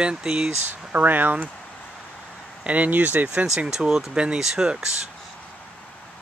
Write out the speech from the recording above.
Bent these around and then used a fencing tool to bend these hooks.